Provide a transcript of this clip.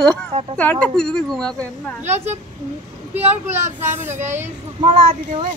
सट्टा जस्तो घुमाएको हेर्न। यो चाहिँ प्योर गुलाब जामुन हो गाइस। मलाई आधी देऊ है।